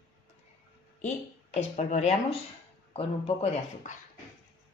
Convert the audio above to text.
Y espolvoreamos con un poco de azúcar.